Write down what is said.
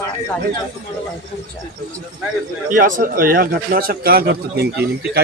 गाडीच्या तुटलेल्या आहेत पुढच्या. ही असं या घटना अशा का घडतात नेमकी नेमकी काय?